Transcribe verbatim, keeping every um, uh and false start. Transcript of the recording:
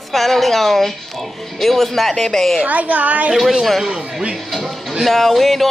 Finally on. It was not that bad. Hi guys. It really wasn't. No, we ain't doing.